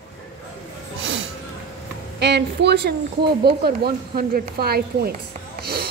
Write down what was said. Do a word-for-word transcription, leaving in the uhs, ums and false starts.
And Force and Core both got one hundred five points.